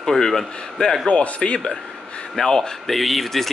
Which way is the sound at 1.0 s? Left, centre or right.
Left.